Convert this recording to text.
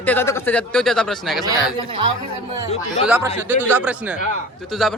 त्याचा तो कसं, तो त्याचा प्रश्न आहे, कसं काय? तो तुझा प्रश्न, तो तुझा प्रश्न, तो तुझा.